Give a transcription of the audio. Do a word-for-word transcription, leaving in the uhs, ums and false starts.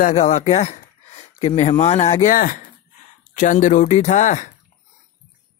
का वाक़या कि मेहमान आ गया, चंद रोटी था।